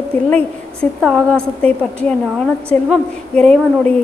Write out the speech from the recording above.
தில்லை சித்தாகாசத்தை பற்றிய ஞானச் செல்வம் இறைவனுடைய.